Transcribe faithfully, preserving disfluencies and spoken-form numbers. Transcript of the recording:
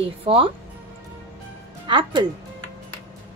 A for apple.